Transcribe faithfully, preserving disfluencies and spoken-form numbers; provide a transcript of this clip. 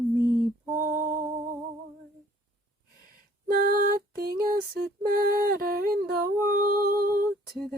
Boy. Nothing else would matter in the world today.